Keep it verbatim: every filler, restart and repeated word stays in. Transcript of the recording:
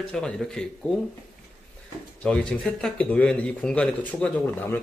철은 이렇게 있고, 저기 지금 세탁기 놓여있는 이 공간이 또 추가적으로 남을.